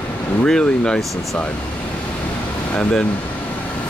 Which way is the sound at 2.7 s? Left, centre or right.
Centre.